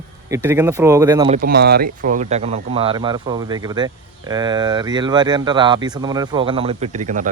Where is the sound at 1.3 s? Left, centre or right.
Right.